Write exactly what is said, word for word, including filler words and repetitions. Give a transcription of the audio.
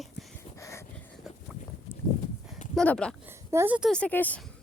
No dobra, na razie to jest jakieś.